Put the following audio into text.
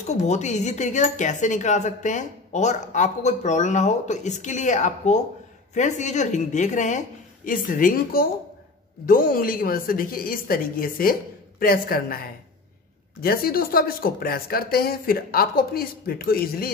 इसको बहुत ही इजी तरीके से कैसे निकाल सकते हैं और आपको कोई प्रॉब्लम ना हो, तो इसके लिए आपको फ्रेंड्स ये जो रिंग देख रहे हैं, इस रिंग को दो उंगली की मदद से देखिए इस तरीके से प्रेस करना है। जैसे ही दोस्तों आप इसको प्रेस करते हैं, फिर आपको अपनी इस बिट को इजीली।